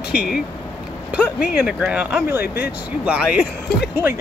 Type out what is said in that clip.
Key. Put me in the ground. I'm be like, bitch, you lying. Like,